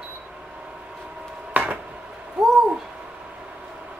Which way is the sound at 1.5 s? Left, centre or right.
Right.